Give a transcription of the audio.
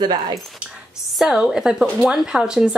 The bag. So if I put one pouch inside